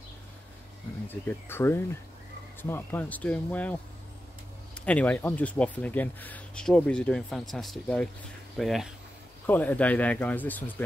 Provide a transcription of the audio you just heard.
That needs a good prune. Tomato plant's doing well. Anyway, I'm just waffling again. Strawberries are doing fantastic though. But yeah, call it a day there, guys. This one's been